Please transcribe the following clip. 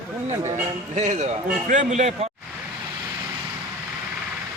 లేదు. ఫ్రేములే.